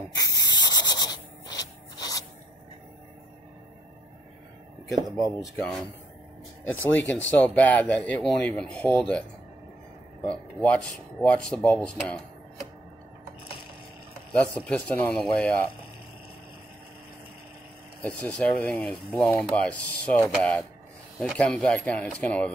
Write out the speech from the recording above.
Get the bubbles gone. It's leaking so bad that it won't even hold it. But watch the bubbles now. That's the piston on the way up. It's just everything is blowing by so bad. When it comes back down, it's going to